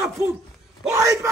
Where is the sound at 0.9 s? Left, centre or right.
Centre.